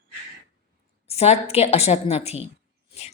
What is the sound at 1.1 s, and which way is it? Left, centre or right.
A woman's voice, left.